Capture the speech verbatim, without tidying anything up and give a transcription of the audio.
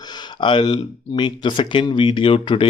I'll make the second video today.